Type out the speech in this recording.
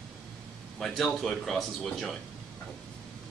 My deltoid crosses what joint?